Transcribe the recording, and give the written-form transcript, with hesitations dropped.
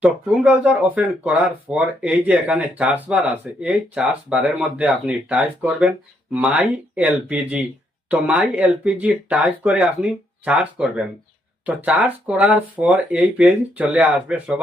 তো Chrome browser open করার পর এই যে এখানে সার্চ বার আছে, এই সার্চ বারের মধ্যে আপনি টাইপ করবেন মাই এলপিজি। তো মাই এলপিজি টাইপ করে আপনি সার্চ করবেন। তো সার্চ করার পর এই পেজ চলে আসবে। সবার।